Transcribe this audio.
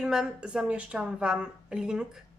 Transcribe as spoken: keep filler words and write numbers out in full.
Filmem zamieszczam Wam link.